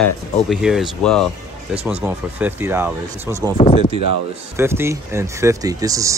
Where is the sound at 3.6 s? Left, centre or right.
Centre.